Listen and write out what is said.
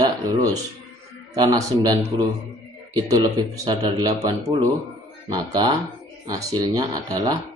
Lulus. Karena 90 itu lebih besar dari 80, maka hasilnya adalah